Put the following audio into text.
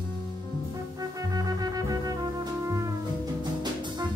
(no speech)